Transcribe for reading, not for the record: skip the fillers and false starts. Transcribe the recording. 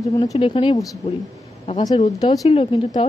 মনে হচ্ছিলো এখানেই বসে পড়ি। আকাশে রোদটাও ছিল, কিন্তু তাও।